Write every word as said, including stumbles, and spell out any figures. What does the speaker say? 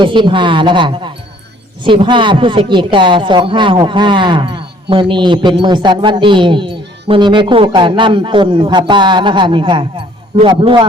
สิบห้านะคะ สิบห้าพฤศจิกาสองห้าหกห้า มื้อนี้เป็นมื้อสันวันดี มื้อนี้แม่ครู่ก็นำต้นผ้าป่านะคะนี่ค่ะ รวบรวม